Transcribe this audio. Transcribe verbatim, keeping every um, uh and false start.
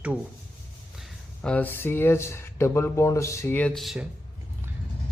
Two C H double bond C H છે.